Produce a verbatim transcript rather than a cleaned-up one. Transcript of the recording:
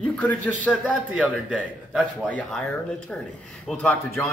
You could have just said that the other day. That's why you hire an attorney. We'll talk to John.